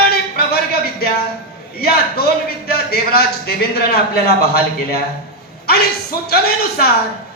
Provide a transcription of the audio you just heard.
आणि प्रवर्ग विद्या या दोन विद्या देवराज देवेंद्रानं आपल्याला बहाल केल्या आणि सूचनेनुसार.